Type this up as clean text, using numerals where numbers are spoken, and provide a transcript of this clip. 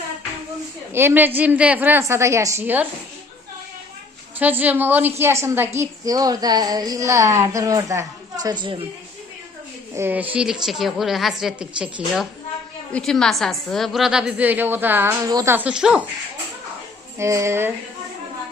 Emreciğim de Fransa'da yaşıyor. Çocuğum 12 yaşında gitti orada, yıllardır orada çocuğum. Şiilik çekiyor, hasretlik çekiyor. Ütü masası. Burada bir böyle oda, odası çok.